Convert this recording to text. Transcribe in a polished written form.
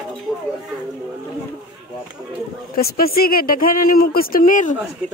Kaspasi kay daghan na nimo customer.